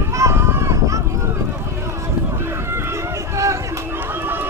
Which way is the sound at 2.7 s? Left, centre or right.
Right.